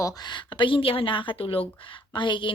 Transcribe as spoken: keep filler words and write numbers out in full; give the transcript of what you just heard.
Kapag hindi ako nakakatulog, makikinig.